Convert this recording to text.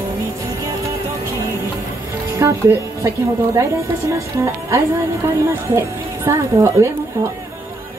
カープ、先ほど代打いたしました相澤に代わりましてサード上本。